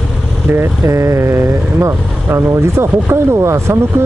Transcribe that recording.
で、実は北海道は寒く